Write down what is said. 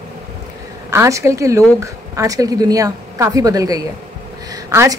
आजकल के लोग, आजकल की दुनिया काफ़ी बदल गई है। आज।